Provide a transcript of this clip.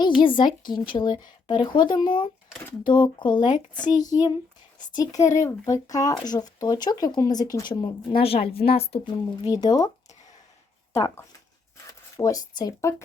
Її закінчили. Переходимо до колекції стікери ВК жовточок, яку ми закінчимо, на жаль, в наступному відео. Так, ось цей пакет.